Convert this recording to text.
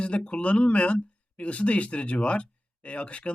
Kullanılmayan bir ısı değiştirici var. Akışkanı.